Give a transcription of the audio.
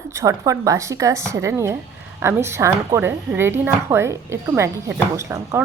ঝটফট বাসি কাজ সেরে নিয়ে আমি স্নান করে রেডি না হয়ে একটু ম্যাগি খেতে বসলাম, কারণ।